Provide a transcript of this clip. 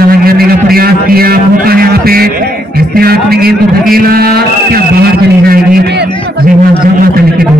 करने का प्रयास किया, मौका है यहाँ पे इश्तियाक ने गेंद को धकेला, क्या बाहर चली जाएगी? जी हाँ, जमात अली के।